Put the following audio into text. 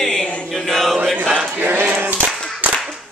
You know it, clap your hands.